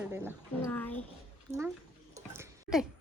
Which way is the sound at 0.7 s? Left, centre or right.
Centre.